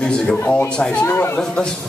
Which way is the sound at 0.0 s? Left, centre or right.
Centre.